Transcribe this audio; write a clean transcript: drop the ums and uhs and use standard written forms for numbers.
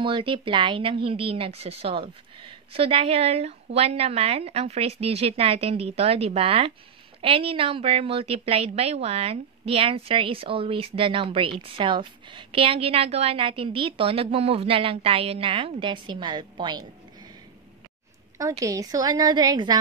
Multiply nang hindi nagsosolve. So, dahil 1 naman ang first digit natin dito, di ba? Any number multiplied by 1, the answer is always the number itself. Kaya ang ginagawa natin dito, nagmo-move na lang tayo ng decimal point. Okay, so another example.